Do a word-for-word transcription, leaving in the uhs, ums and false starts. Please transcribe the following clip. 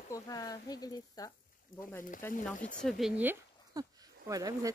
On va régler ça. Bon, bah, Nipan, il a envie de se baigner. Voilà, vous êtes